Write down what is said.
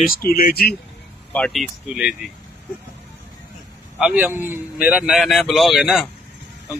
Is too lazy, party is too lazy. अभी हम, मेरा नया नया ब्लॉग है ना, हम।